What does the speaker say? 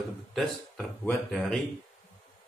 Batu Bedas terbuat dari